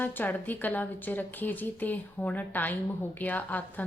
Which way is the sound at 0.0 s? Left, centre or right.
Left.